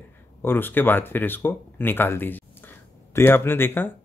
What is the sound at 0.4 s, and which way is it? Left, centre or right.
Speech, left.